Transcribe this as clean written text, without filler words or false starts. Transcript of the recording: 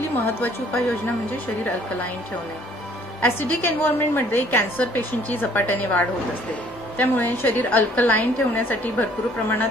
महत्त्वाची उपाययोजना म्हणजे शरीर अल्कलाईन ठेवणे. ॲसिडिक एन्व्हायरमेंटमध्ये कॅन्सर पेशींची झपाट्याने वाढ होत असते, त्यामुळे शरीर अल्कलाईन ठेवण्यासाठी भरपूर प्रमाणात.